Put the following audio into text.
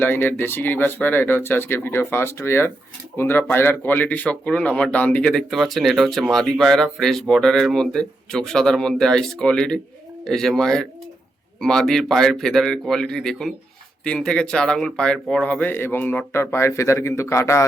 লাইনের দেশি গিরিবাজ পায়রা। এটা হচ্ছে আজকে video first pair. বন্ধুরা, পায়রার কোয়ালিটি শখ করুন। আমার ডান দিকে দেখতে পাচ্ছেন এটা হচ্ছে মাদি পায়রা, ফ্রেশ বর্ডারের মধ্যে, চোখ সাদার মধ্যে, আইস কোয়ালিটি। এই যে মাদির পায়ের ফেদারের কোয়ালিটি দেখুন, 3 থেকে 4 আঙুল পায়ের পর হবে এবং নটটার পায়ের ফেদার কিন্তু কাটা।